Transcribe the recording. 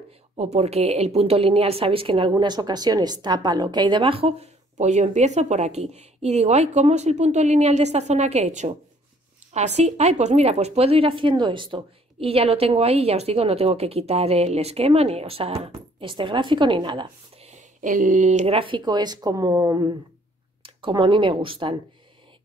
O porque el punto lineal sabéis que en algunas ocasiones tapa lo que hay debajo, pues yo empiezo por aquí y digo, ay, ¿cómo es el punto lineal de esta zona que he hecho? Así, ay, pues mira, pues puedo ir haciendo esto y ya lo tengo ahí, ya os digo, no tengo que quitar el esquema, ni, o sea, este gráfico ni nada. El gráfico es como a mí me gustan.